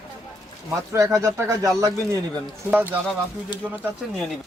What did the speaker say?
মাত্র 1000 টাকা, যার লাগবে নিয়ে নেবেন। যারা রাফ ইউজের জন্য চাচ্ছেন নিয়ে নেবেন।